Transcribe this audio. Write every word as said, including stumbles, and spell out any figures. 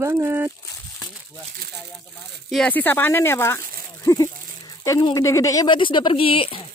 Banget. Iya, sisa panen ya, Pak. Yang gede-gedenya berarti sudah pergi.